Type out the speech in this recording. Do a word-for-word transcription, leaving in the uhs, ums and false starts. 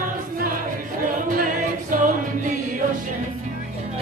Like the waves on the ocean.